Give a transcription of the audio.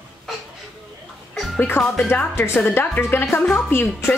We called the doctor, so the doctor's gonna come help you,